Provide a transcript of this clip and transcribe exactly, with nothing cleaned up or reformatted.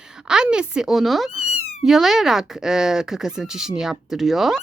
Annesi onu yalayarak e, kakasını çişini yaptırıyor.